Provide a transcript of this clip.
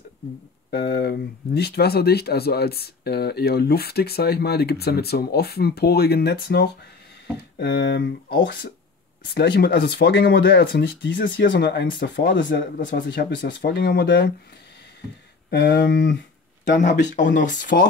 Nicht wasserdicht, also als eher luftig, sag ich mal. Die gibt es dann mit so einem offenporigen Netz noch. Auch das gleiche Modell, also das Vorgängermodell, also nicht dieses hier, sondern eins davor. Das ist ja das, was ich habe, ist das Vorgängermodell. Dann habe ich auch noch das